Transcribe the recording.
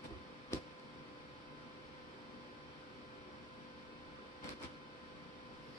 (no speech)